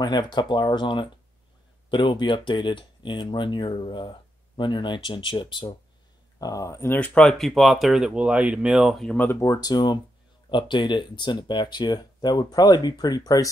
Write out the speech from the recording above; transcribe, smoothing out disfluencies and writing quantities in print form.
Might have a couple hours on it, but it will be updated and run your 9th gen chip. So, and there's probably people out there that will allow you to mail your motherboard to them, update it, and send it back to you. That would probably be pretty pricey.